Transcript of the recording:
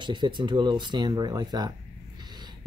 Actually fits into a little stand right like that.